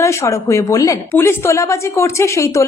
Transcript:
সরব হয়ে বললেন, পুলিশ তোলাবাজি করছে, সেই তোলা।